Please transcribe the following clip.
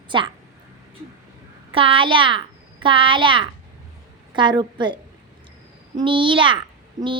കാല, കാല കറുപ്പ്. നീല.